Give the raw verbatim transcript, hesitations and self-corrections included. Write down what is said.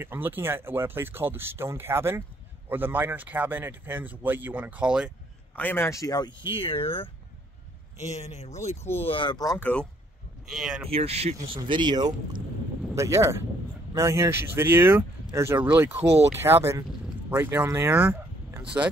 I'm looking at what a place called the Stone Cabin or the Miner's Cabin. It depends what you want to call it. I am actually out here in a really cool uh, Bronco and here shooting some video. But yeah, I'm out here shooting video. There's a really cool cabin right down there and such.